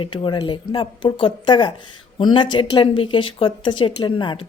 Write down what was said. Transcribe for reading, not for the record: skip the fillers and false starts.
చెట్టు కూడా లేకుండా అప్పుడు కొత్తగా ఉన్న చెట్లను పీకేసి కొత్త చెట్లను నాటుతారు.